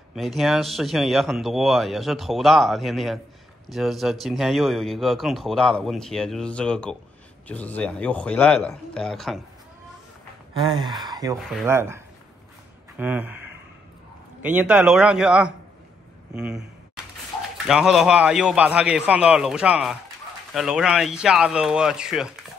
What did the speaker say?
每天事情也很多，也是头大，天天。这今天又有一个更头大的问题，就是这个狗就是这样又回来了，大家看看，哎呀，又回来了，给你带楼上去啊，然后的话又把它给放到楼上啊，这楼上一下子我去。